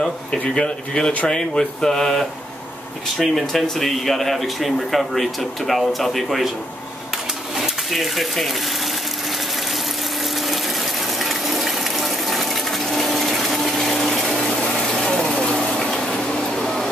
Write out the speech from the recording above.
If you're gonna train with extreme intensity, you got to have extreme recovery to balance out the equation. See you in 15.